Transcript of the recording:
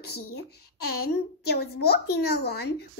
And they was walking along.